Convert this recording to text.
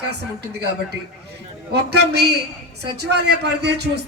అవకాశం ఉంటుంది. కాబట్టి ఒక్క మీ సచివాలయ పరిధి చూస్తే.